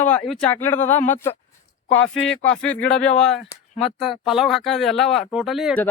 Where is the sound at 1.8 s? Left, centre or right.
Left.